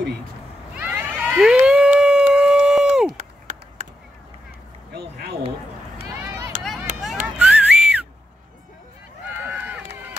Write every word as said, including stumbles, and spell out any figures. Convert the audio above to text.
You! L. Howell.